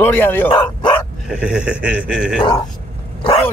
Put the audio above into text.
Gloria a Dios.